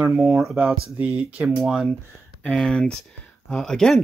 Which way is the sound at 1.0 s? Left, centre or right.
Centre.